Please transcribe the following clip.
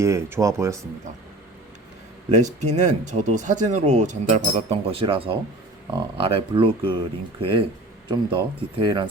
좋아 보였습니다. 레시피는 저도 사진으로 전달받았던 것이라서 아래 블로그 링크에 좀 더 디테일한